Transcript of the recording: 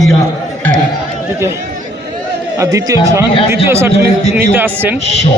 আর দ্বিতীয় শট নিতে আসছেন।